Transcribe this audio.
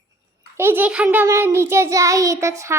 এই যে এখানটা আমরা নিচে যাই, এটা।